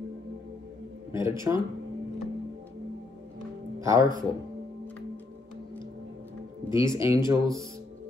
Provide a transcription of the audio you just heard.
Metatron? Powerful. These angels